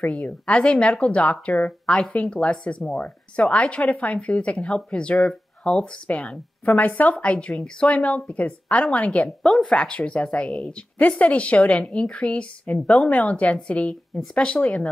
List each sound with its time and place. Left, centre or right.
0.0 s speech: centre
9.4 s speech: centre